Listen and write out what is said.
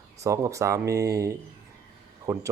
2 กับ 3 มีคน